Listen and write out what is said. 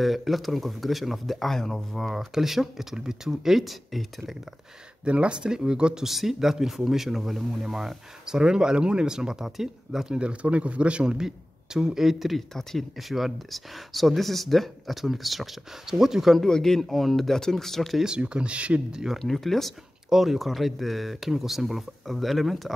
Electron configuration of the ion of calcium, it will be 288 like that. Then lastly, we got to see that means formation of aluminum ion. So remember, aluminum is number 13. That means the electronic configuration will be 283, 13 if you add this. So this is the atomic structure. So what you can do again on the atomic structure is you can shade your nucleus, or you can write the chemical symbol of the element.